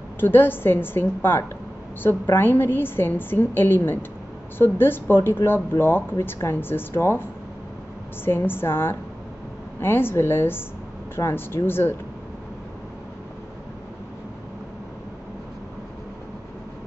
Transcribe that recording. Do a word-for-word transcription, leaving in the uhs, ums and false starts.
To the sensing part. So primary sensing element. So this particular block which consists of sensor as well as transducer.